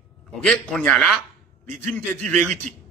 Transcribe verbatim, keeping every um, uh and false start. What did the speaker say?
Ok, kounye a la, li di m te di verite.